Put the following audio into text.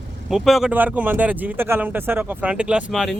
31 వరకు మన దగ్గర జీవితకాలం ఉంటుంది సార్. ఒక ఫ్రంట్ గ్లాస్ మారింది.